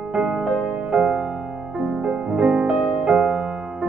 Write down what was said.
(no speech)